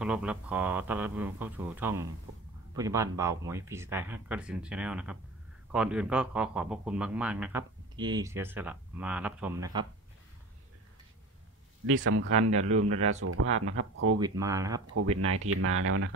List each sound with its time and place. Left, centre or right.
0.0 s a man's voice: centre
11.8 s speech: right
14.1 s speech: centre
15.1 s speech: right